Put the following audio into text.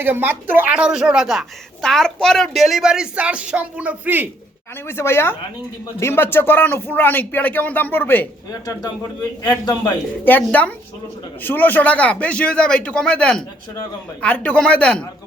মাত্র 1800 টাকা, তারপরে ডেলিভারি চার্জ সম্পূর্ণ ফ্রি। রানিং হয়েছে ভাইয়া? রানিং, ডিম বাচ্চা। ডিম বাচ্চা করানো, ফুল রানিং। পেয়ারা কেমন দাম পড়বে? এটার দাম পড়বে একদম ভাই একদম 1600 টাকা। 1600 টাকা। বেশি হয়ে যাবে, একটু কমায় দেন। 100 টাকা কম ভাই। আর একটু কমায় দেন। আর।